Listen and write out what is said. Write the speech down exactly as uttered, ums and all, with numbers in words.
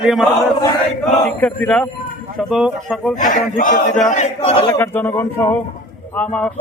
আলিয়া মাদ্রাসার শিক্ষার্থীরা, শত সকল সাধারণ শিক্ষার্থীরা, এলাকার জনগণ সহ আমার।